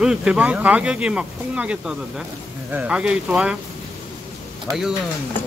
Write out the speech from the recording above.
대방 가격이 막 폭락했다던데? 네. 가격이 좋아요? 가격은.